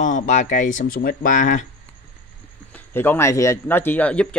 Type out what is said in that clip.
Ba cây Samsung S3 ha. Thì con này thì nó chỉ giúp cho.